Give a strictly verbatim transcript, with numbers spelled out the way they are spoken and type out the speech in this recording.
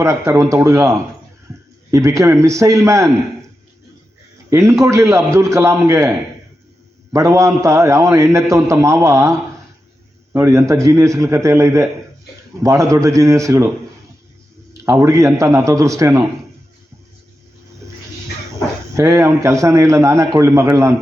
ಆಗ್ತಾ ಇರುವಂಥ ಹುಡುಗ. He became a missile man. ಹೆಣ್ಣು ಕೊಡಲಿಲ್ಲ ಅಬ್ದುಲ್ ಕಲಾಂಗೆ, ಬಡವ ಅಂತ. ಯಾವನ ಹೆಣ್ಣೆತ್ತವಂತ ಮಾವ. ನೋಡಿ, ಎಂಥ ಜೀನಿಯಸ್ಗಳ ಕತೆ ಎಲ್ಲ ಇದೆ, ಭಾಳ ದೊಡ್ಡ ಜೀನಿಯಸ್ಗಳು. ಆ ಹುಡುಗಿ ಎಂಥ ನತದೃಷ್ಟೇನೋ. ಹೇ, ಅವ್ನ ಕೆಲಸನೇ ಇಲ್ಲ, ನಾನು ಹಾಕೊಳ್ಳಿ ಮಗಳನ್ನ ಅಂತ.